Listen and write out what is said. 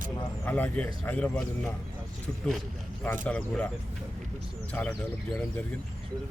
అలాగే హైదరాబాద్ ఉన్న చుట్టూ ప్రాంతాలకు కూడా చాలా డెవలప్ చేయడం జరిగింది.